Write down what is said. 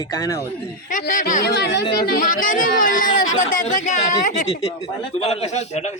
काय नाव होते? माका नाही बोलणार असतं त्याचं काय? तुम्हाला कशा झडक.